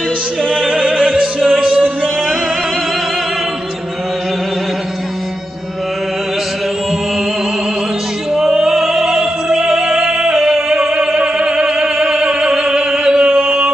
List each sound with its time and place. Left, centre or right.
0.6 s opera: right
1.6 s music: right
8.3 s opera: centre